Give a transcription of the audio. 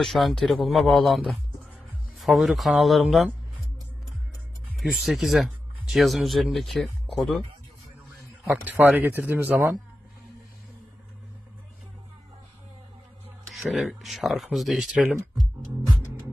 Şu an telefonuma bağlandı. Favori kanallarımdan 108'e cihazın üzerindeki kodu aktif hale getirdiğimiz zaman şöyle şarkımızı değiştirelim.